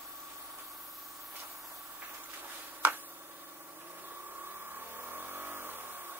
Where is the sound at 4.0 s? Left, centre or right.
Right.